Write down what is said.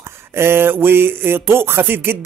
وطوق خفيف جدا.